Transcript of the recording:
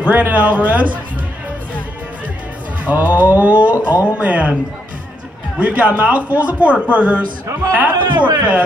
Brandon Alvarez. Oh man. We've got mouthfuls of pork burgers at the PorcFest.